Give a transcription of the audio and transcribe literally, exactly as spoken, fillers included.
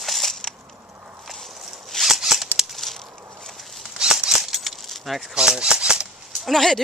Max, call it. I'm not hit, dude.